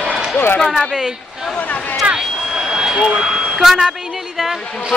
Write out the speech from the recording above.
Go on, Abby. Go on, Abby, nearly there.